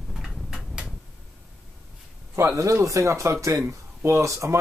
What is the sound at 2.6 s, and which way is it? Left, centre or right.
Speech, right.